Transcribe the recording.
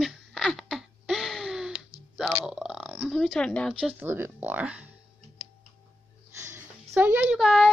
So, let me turn it down just a little bit more. So yeah, you guys.